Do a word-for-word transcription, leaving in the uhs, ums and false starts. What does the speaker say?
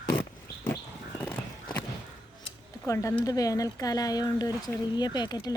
കൊണ്ടുവന്നത് വേനൽക്കാലമായതുകൊണ്ട് ഒരു ചെറിയ പാക്കറ്റിൽ.